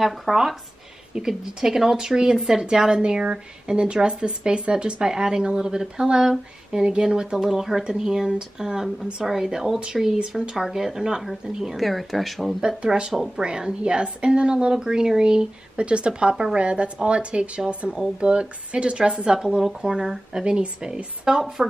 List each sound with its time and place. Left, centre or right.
0.0 s speech: centre
1.1 s speech: centre
12.6 s speech: centre